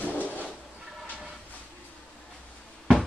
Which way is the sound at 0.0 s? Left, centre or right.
Left.